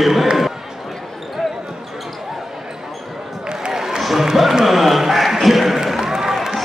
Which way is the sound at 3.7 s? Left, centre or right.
Centre.